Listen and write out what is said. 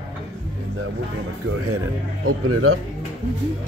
And we're going to go ahead and open it up.